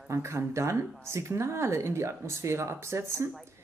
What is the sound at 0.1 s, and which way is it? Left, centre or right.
A woman's voice, right.